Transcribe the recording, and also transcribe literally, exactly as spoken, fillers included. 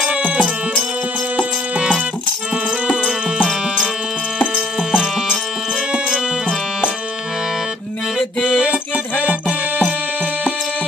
मेरे देश की धरती।